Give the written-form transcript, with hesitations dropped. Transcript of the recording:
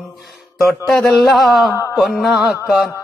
തൊട്ടതെല്ലാം പൊന്നാക്കാൻ.